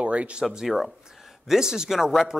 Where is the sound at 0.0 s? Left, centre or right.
Right.